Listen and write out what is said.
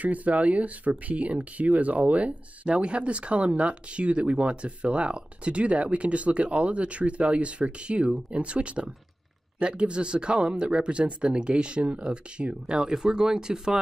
Truth values for P and Q as always. Now we have this column not Q that we want to fill out. To do that, we can just look at all of the truth values for Q and switch them. That gives us a column that represents the negation of Q. Now, if we're going to find